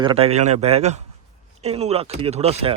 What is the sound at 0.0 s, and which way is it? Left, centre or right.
Speech, right.